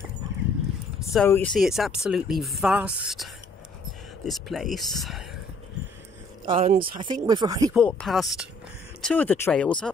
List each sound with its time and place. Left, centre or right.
0.9 s a sound: centre
1.3 s speech: centre
6.4 s speech: right
7.7 s speech: centre